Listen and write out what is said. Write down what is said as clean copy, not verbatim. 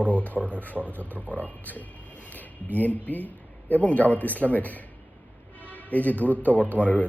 ধরনের ষড়যন্ত্র করা হচ্ছে। বিএনপি এবং জামাত ইসলামের এই যে দূরত্ব বর্তমানে রয়েছে।